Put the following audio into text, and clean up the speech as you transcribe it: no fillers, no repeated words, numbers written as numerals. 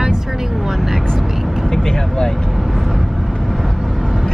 He's turning 1 next week. I think they have like.